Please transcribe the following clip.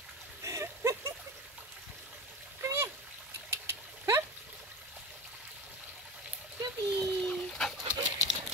Kom hier. Kom. Scooby.